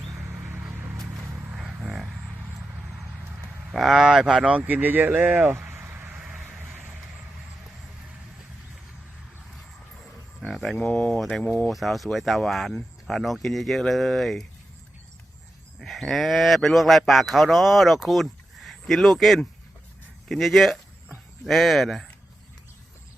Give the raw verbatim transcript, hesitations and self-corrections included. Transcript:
อ่า ไปพาน้องกินเยอะๆเร็ว อ่าแตงโมแตงโมสาวสวยตาหวาน พาน้องกินเยอะๆเลย แหมไปลวกลายปากเขาเนาะดอกคูณ กินลูกกิน กินเยอะๆ เออนะ